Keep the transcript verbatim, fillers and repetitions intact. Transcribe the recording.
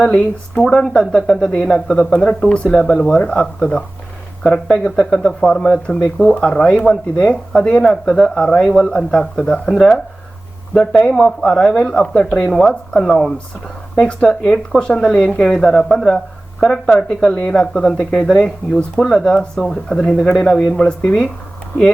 ಅಲ್ಲಿ ಸ್ಟೂಡೆಂಟ್ ಅಂತಕ್ಕಂಥದ್ದು ಏನಾಗ್ತದಪ್ಪ ಅಂದ್ರೆ two syllable word ಆಗ್ತದ. ಕರೆಕ್ಟಾಗಿರ್ತಕ್ಕಂಥ ಫಾರ್ಮನ್ನು ತುಂಬಬೇಕು. ಅರೈವ್ ಅಂತಿದೆ, ಅದೇನಾಗ್ತದ? ಅರೈವಲ್ ಅಂತ ಆಗ್ತದ. ಅಂದ್ರೆ the time of arrival of the train was announced. Next eighth ಕ್ವಶನ್ದಲ್ಲಿ ಏನು ಕೇಳಿದಾರಪ್ಪ ಅಂದ್ರೆ, ಕರೆಕ್ಟ್ ಆರ್ಟಿಕಲ್ ಏನಾಗ್ತದೆ ಅಂತ ಕೇಳಿದರೆ ಯೂಸ್ಫುಲ್ ಅದ. ಸೊ ಅದ್ರ ಹಿಂದ್ಗಡೆ ನಾವು ಏನು ಬಳಸ್ತೀವಿ? ಎ.